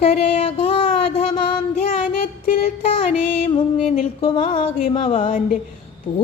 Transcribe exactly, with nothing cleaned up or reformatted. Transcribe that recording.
അഗാധമാം ധ്യാനത്തിൽ താനേ മുങ്ങി നിൽക്കുമാ ഹിമവാന്റെ.